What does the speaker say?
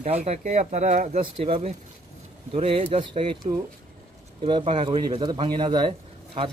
ডালটাকে আপনারা জাস্ট এভাবে ধরে জাস্ট এটাকে একটু এভাবে পাকা করে নেবেন যাতে ভাঙে না যায়। হাত।